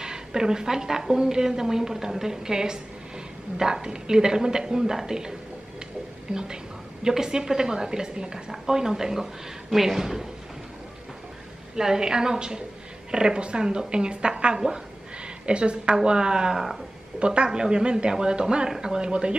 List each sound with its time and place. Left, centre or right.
0.0 s a woman's voice: centre
6.3 s a woman's voice: centre
11.7 s a woman's voice: centre